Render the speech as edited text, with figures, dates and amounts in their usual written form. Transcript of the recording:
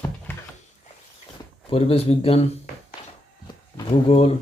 পরিবেশ বিজ্ঞান, ভূগোল।